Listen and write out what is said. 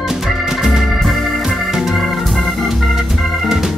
(no speech)